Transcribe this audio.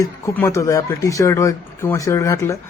खूप महत्त्वाचं आहे. आपलं टी शर्ट किंवा शर्ट घातलं.